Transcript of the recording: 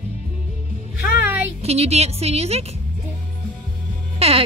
Hi. Can you dance to the music?